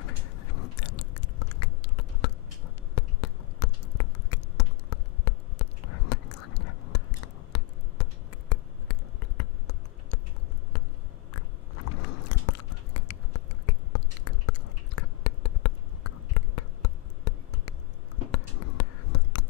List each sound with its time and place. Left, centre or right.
0.0 s biting: left
11.3 s biting: left
18.3 s a sound: left